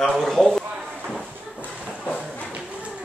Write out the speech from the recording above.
I would hold.